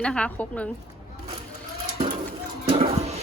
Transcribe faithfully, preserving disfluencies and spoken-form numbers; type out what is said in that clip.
นะคะครกหนึ่ง